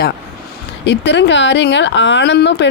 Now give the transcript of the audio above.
ഇത്തരം കാര്യങ്ങൾ ആണെന്നോ.